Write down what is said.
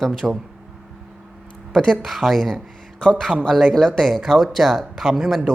ท่านผู้ชม ประเทศไทยเนี่ยเขาทำอะไรก็แล้วแต่เขาจะทำให้มันโด